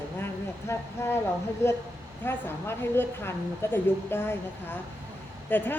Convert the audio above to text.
มากเนี่ยถ้าเราให้เลือดถ้าสามารถให้เลือดทันมันก็จะยุบได้นะคะ แต่ถ้า